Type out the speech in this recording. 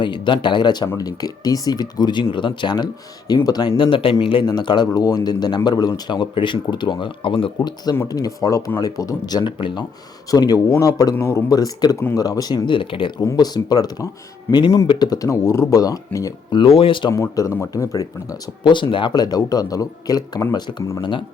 இதுதான் Telegram channel link. DC with குருஜிங்கிறது தான் channel. இவங்க பார்த்தீங்கன்னா எந்தெந்த டைமிங்கில் இந்தந்த கலர் விழுவோம், இந்த இந்த நம்பர் விழுவும்னு சொல்லி அவங்க ப்ரெடிக்ஷன் கொடுத்துருவாங்க. அவங்க கொடுத்ததை மட்டும் நீங்கள் ஃபாலோ பண்ணாலே போதும், ஜென்ரேட் பண்ணிடலாம். ஸோ நீங்கள் ஓனாக படுக்கணும், ரொம்ப ரிஸ்க் எடுக்கணுங்கிற அவசியம் வந்து இதில் கிடையாது. ரொம்ப சிம்பிளாக எடுத்துக்கலாம். மினிமம் பெட்டு பார்த்தீங்கன்னா ₹1 தான். நீங்கள் லோயஸ்ட் அமௌண்ட் இருந்து மட்டுமே ப்ரெடிக்ட் பண்ணுங்கள். சப்போஸ் இந்த ஆப்பில் டவுட்டாக இருந்தாலும் கீழே கமெண்ட் பாக்ஸில் கமெண்ட் பண்ணுங்கள்.